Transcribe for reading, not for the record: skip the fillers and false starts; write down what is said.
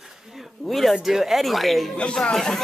We don't do anything.